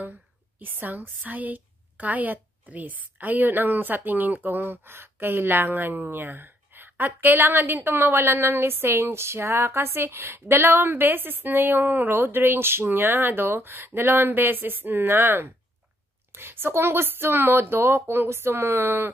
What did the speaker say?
Isang psychiatrist. Ayun ang sa tingin kong kailangan niya. At kailangan din itong mawalan ng lisensya kasi dalawang beses na yung road rage niya, do. Dalawang beses na. So, kung gusto mo, do, kung gusto mo.